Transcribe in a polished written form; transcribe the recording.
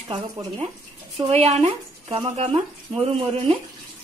போடுங்க. சுவையான கமகம மொறு மொறுன்னு.